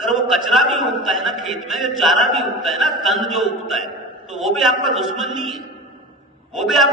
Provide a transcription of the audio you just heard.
अगर वो कचरा भी उगता है ना खेत में, जो चारा भी उगता है ना, तन जो उगता है, तो वो भी आपका दुश्मन नहीं है, वो भी।